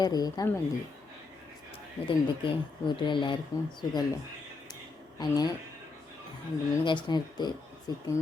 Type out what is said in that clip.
ചെയ്യുക, കമൻറ്റ് ചെയ്യുക. എന്നിട്ട് എന്തൊക്കെ, വീട്ടിലെല്ലാവർക്കും സുഖമല്ലേ? അങ്ങനെ 2-3 കഷ്ണം എടുത്ത് ചിക്കൻ.